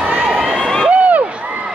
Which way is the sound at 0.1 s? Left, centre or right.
Right.